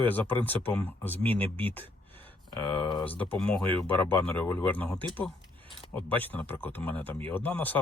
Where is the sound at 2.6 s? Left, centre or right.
Centre.